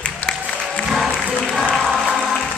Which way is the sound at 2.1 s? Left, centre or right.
Centre.